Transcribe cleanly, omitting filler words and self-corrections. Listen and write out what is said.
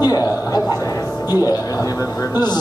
Yeah. Okay. Yeah. This is